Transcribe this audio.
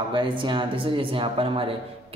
Guys यहाँ देख सकते जैसे यहाँ पर हमारे।